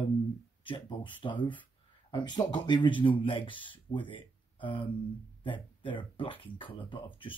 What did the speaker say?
Jetboil stove. It's not got the original legs with it. They're black in colour, but I've just